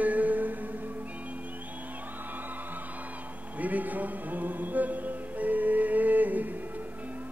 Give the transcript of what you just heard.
We become one.